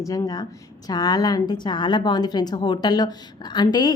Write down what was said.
నిజంగా చాలా అంటే చాలా బాగుంది ఫ్రెండ్స్. హోటల్లో అంటే.